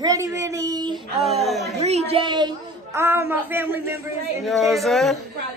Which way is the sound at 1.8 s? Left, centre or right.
Centre.